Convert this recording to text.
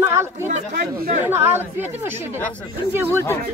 Алып кетіп, мені алып кетіп, осы жерден күнде өлтіріп.